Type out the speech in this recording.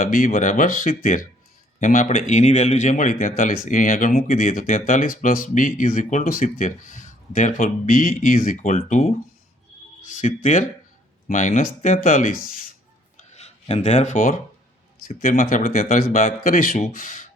બી બરાબર 70. એમાં આપણે એની વેલ્યુ જે મળી 43, એ અહીં આગળ મૂકી દઈએ તો 43 plus B is equal to 70. Therefore B is equal to 70 minus 43, and therefore 70માંથી આપણે 43 બાદ કરીશું.